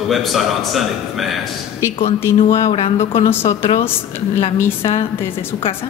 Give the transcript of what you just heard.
The website on Sunday with Mass. Y continúa orando con nosotros la misa desde su casa.